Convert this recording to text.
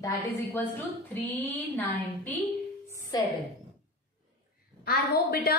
That is equals to 397। I hope बेटा।